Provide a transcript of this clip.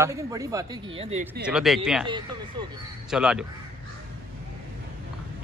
लेकिन बड़ी बातें की हैं, देखते हैं। चलो देखते हैं। एक तो मिस हो गया। चलो आ जाओ।